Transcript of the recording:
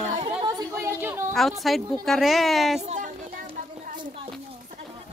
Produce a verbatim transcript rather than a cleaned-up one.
Outside Bucharest.